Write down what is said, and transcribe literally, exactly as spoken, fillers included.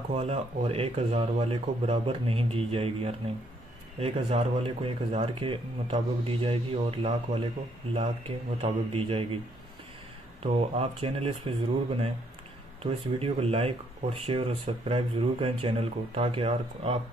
वाला और एक हज़ार वाले को बराबर नहीं दी जाएगी अर्निंग। एक हज़ार वाले को एक हज़ार के मुताबिक दी जाएगी और लाख वाले को लाख के मुताबिक दी जाएगी। तो आप चैनल इस पर ज़रूर बनाएं। तो इस वीडियो को लाइक और शेयर और सब्सक्राइब ज़रूर करें चैनल को, ताकि आप।